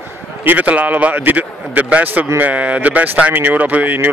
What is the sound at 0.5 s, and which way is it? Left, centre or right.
Speech, centre.